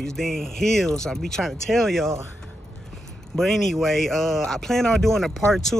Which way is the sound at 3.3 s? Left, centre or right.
Centre.